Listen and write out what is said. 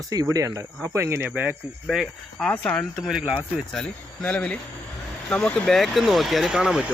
ഇവിടെ ഉണ്ടാകും. അപ്പോൾ എങ്ങനെയാണ് ബാക്ക് ആ സ്ഥാനത്ത് മുതൽ ഗ്ലാസ് വെച്ചാൽ നിലവിൽ നമുക്ക് ബാക്കിൽ നിന്ന് നോക്കിയാൽ കാണാൻ പറ്റും.